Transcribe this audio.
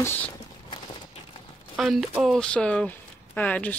And also, just